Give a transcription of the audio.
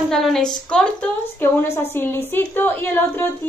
Pantalones cortos, que uno es así lisito y el otro